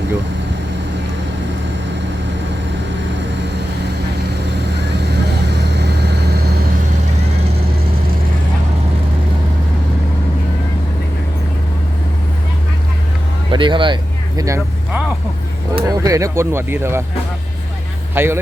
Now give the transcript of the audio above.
อยู่ สวัสดีครับไอ้เฮ็ดหยัง อ้าว โอ้เคยเห็นโกนหนวดดีเถอะวะ ไทยก็เลย